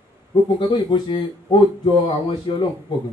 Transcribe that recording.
Gbogbo nǹkan tó yìnbó ṣe, ó jọ àwọn iṣẹ́ Ọlọ́run púpọ̀ gan.